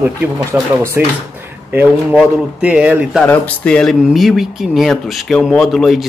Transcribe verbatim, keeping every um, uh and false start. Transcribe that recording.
Aqui, vou mostrar para vocês, é um módulo T L Taramps T L mil e quinhentos, que é um módulo aí de